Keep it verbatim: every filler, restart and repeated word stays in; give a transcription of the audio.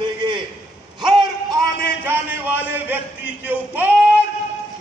देंगे। हर आने जाने वाले व्यक्ति के ऊपर।